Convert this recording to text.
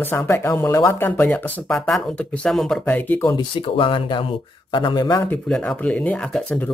Sampai kamu melewatkan banyak kesempatan untuk bisa memperbaiki kondisi keuangan kamu. Karena memang di bulan April ini agak cenderung